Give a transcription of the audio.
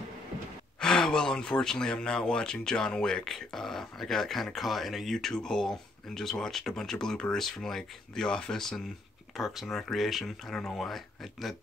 Well, unfortunately, I'm not watching John Wick. I got kind of caught in a YouTube hole and just watched a bunch of bloopers from, like, The Office and Parks and Recreation. I don't know why.